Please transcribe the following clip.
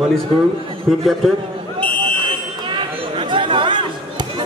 Manish Gurung, team captain.